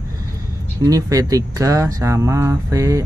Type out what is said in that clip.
Ini V3 sama V4.